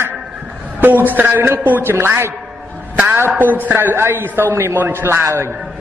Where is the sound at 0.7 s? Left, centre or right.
Right.